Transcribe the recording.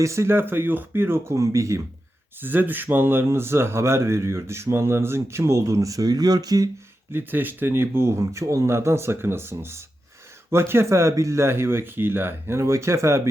Dolayısıyla feyuhbirukum bihim. Size düşmanlarınızı haber veriyor. Düşmanlarınızın kim olduğunu söylüyor ki liteştenibuhum, ki onlardan sakınasınız. Ve kefa billahi vekila. Yani ve kefa.